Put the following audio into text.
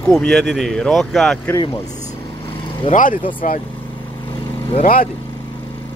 Kum jedini, Roka Krimos. Radi to sranje. Radi.